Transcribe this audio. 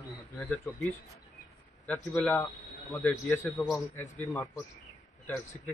2024 রাত্রিবেলা আমাদের বিএসএফ এবং এসবির মারফত একটা সিক্রেট।